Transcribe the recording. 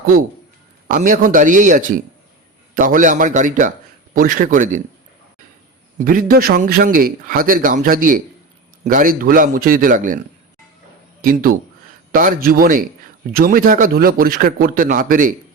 কাকু, আমি এখন দাঁড়িয়েই আছি, তাহলে আমার গাড়িটা পরিষ্কার করে দিন। বৃদ্ধ সঙ্গে সঙ্গে হাতের গামছা দিয়ে গাড়ির ধুলা মুছে দিতে লাগলেন, কিন্তু তার জীবনে জমে থাকা ধুলো পরিষ্কার করতে না পেরে।